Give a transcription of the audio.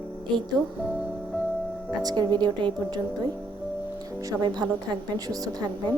এই তো আজকের ভিডিওটা এই পর্যন্তই। সবাই ভালো থাকবেন, সুস্থ থাকবেন।